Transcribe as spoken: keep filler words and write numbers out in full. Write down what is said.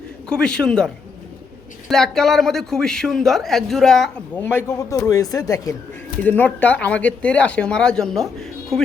খুবই সুন্দর ব্ল্যাক কালারের মধ্যে খুবই সুন্দর একজোড়া বোম্বাই কবুতর রয়েছে। দেখেন, এই যে নটটা আমাকে তেরে আসে মারার জন্য, খুবই।